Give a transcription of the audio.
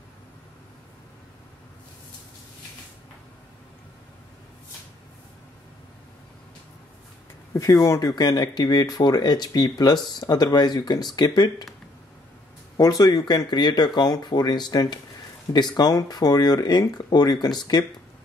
If you want, you can activate for HP Plus, otherwise you can skip it. Also, you can create an account for instant discount for your ink, or you can skip.